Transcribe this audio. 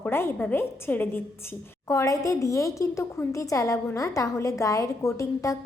এভাবে ছেড়ে দিচ্ছি। কড়াইতে দিয়েই কিন্তু খুন্তি চালাবো না, তাহলে গায়ের কোটিংটা।